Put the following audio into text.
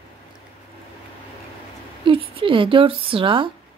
3, 4 sıra.